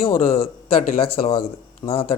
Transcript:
ஒரு 30 லேக்ஸ் செலவாகுது. நான்.